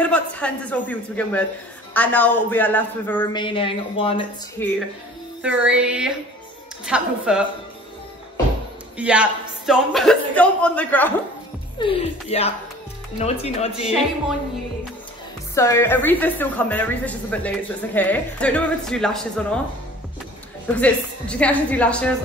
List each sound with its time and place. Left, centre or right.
0.0 s speech: centre
5.6 s a woman's voice: centre
8.9 s a woman's voice: centre
11.8 s speech: centre
15.5 s a woman's voice: centre
20.6 s a woman's voice: centre